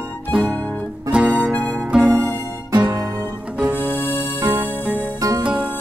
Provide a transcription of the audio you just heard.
(no speech)